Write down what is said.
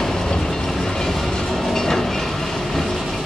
(no speech)